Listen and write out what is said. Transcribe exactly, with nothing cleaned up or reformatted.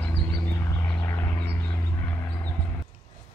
(no speech)